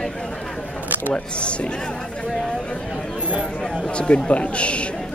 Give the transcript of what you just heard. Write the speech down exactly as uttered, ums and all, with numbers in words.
So let's see. It's a good bunch.